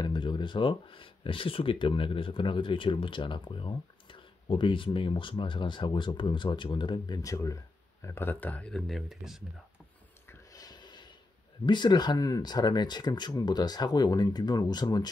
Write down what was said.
거죠. 그래서 실수기 때문에 그래서 그러나 그들의 죄를 묻지 않았고요. 520명의 목숨을 앗아간 사고에서 보행사와 직원들은 면책을 받았다. 이런 내용이 되겠습니다. 미스를 한 사람의 책임 추궁보다 사고의 원인 규명을 우선 원칙.